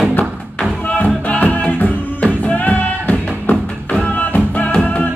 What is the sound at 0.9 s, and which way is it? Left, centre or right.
Music, left.